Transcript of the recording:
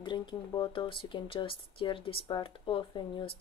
Drinking bottles, you can just tear this part off and use.